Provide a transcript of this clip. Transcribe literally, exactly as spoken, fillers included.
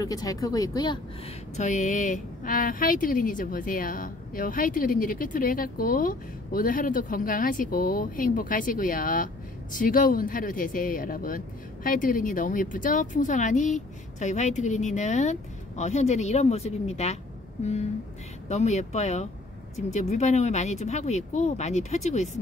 이렇게 잘 크고 있고요. 저의 아, 화이트 그린이 좀 보세요. 이 화이트 그린이를 끝으로 해갖고 오늘 하루도 건강하시고 행복하시고요. 즐거운 하루 되세요, 여러분. 화이트 그린이 너무 예쁘죠? 풍성하니 저희 화이트 그린이는 어, 현재는 이런 모습입니다. 음, 너무 예뻐요. 지금 이제 물 반응을 많이 좀 하고 있고 많이 펴지고 있습니다.